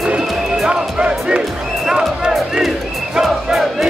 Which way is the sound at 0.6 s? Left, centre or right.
Centre.